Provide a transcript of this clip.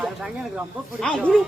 அதுதாங்க எனக்கு ரொம்ப பிடிக்கும். குரு.